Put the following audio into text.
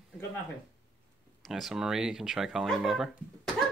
I got nothing. All right, so Marie, you can try calling him over.